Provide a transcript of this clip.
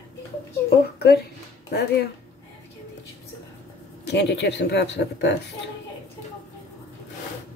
Oh, good. Love you. I have candy chips and pops. Candy chips and pops are the best. And I take off my.